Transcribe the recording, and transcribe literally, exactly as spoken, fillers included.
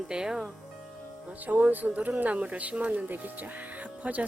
데요. 정원수 누름나무를 심었는데 이게 쫙 퍼져.